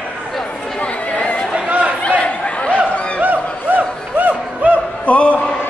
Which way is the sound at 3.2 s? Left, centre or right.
Right.